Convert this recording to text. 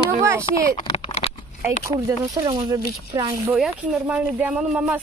No właśnie. Ej, kurde, to serio może być prank, bo jaki normalny demon ma maskę?